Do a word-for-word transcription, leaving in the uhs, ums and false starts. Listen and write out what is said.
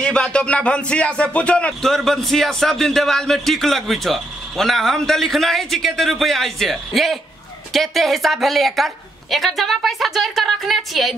ई बात अपना भंसिया से पूछो न, तोर भंसिया सब दिन देवाल में टिक लगबी छो, ओना हम त लिखना ही छी केते रुपया आई से। ये केते हिसाब भेलै एकर? एकर जमा पैसा जोड़ के रखने छियै।